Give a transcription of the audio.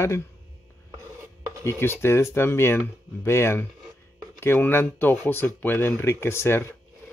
Y que ustedes también vean que un antojo se puede enriquecer.